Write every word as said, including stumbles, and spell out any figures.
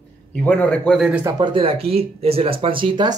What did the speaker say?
Y bueno, recuerden, esta parte de aquí es de las pancitas.